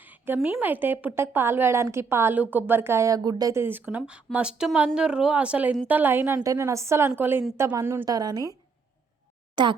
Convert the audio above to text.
ఇక మేమైతే పుట్టకు పాలు వేయడానికి పాలు, కొబ్బరికాయ, గుడ్డు అయితే తీసుకున్నాం. మస్తు మంది ఉర్రు. అసలు ఎంత లైన్ అంటే నేను అస్సలు అనుకోలే ఇంత మంది ఉంటారని.